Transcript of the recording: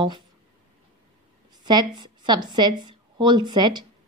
Of sets, subsets, whole set.